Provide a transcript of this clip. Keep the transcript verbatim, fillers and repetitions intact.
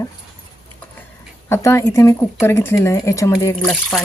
आता इथे मी कुकर घेतलेला आहे, याच्यामध्ये एक ग्लास पाणी.